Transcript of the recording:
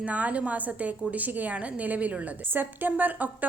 4 മാസത്തെ കുടിശ്ശികയാണ് നിലവിലുള്ളത്. സെപ്റ്റംബർ,